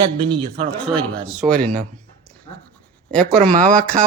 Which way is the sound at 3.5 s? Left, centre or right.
Right.